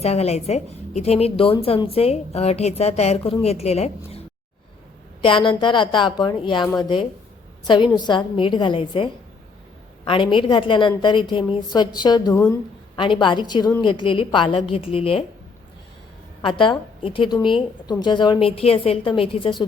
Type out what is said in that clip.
घालायचं आहे. इथे मी 2 चमचे ठेचा तयार करून घेतलेला आहे. त्यानंतर आता आपण यामध्ये चवीनुसार मीठ घालायचं आहे आणि मीठ घातल्यानंतर इथे मी स्वच्छ धुवून आणि बारीक चिरून घेतलेली पालक घेतलेली आहे. आता इथे तुम्ही तुमच्याजवळ मेथी असेल तर मेथीचं सुद्धा.